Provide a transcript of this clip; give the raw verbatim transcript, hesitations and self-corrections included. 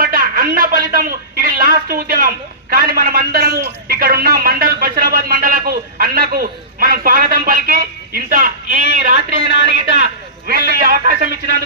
అన్న ఫలితము ఇది లాస్ట్ ఉద్యమం. కానీ మనం అందరము ఇక్కడ ఉన్న మండల్ బషీరాబాద్ మండలకు అన్నకు మనం స్వాగతం పలికి ఇంత ఈ రాత్రి అయినా గిట వీళ్ళు ఈ అవకాశం ఇచ్చినందుకు.